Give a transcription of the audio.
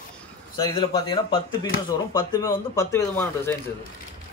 Sir இதில் பார்த்தீங்கன்னா 10 pieces வரும். 10மே வந்து 10 விதமான டிசைன்ஸ் இது.